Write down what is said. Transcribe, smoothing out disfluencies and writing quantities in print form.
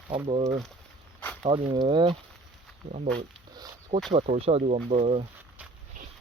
한번 나중에 한번 스코치밭 오셔가지고 한번.